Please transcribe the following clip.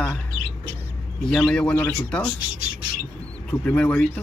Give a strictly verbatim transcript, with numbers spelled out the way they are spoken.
Y ya me dio buenos resultados. Su primer huevito.